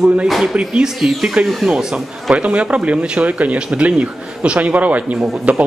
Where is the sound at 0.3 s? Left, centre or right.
Centre.